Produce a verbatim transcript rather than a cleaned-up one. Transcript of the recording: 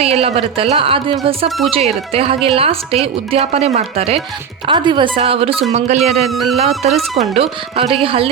ಎಲ್ಲ ಬರುತ್ತಲ್ಲ, ಆ ದಿವಸ ಪೂಜೆ ಇರುತ್ತೆ. ಹಾಗೆ ಲಾಸ್ಟ್ ಡೇ ಉದ್ಯಾಪನೆ ಮಾಡ್ತಾರೆ. ಆ ದಿವಸ ಅವರು ಸುಮಂಗಲ್ಯರನ್ನೆಲ್ಲ ತರಿಸ್ಕೊಂಡು ಅವರಿಗೆ ಹಲ್ದಿ.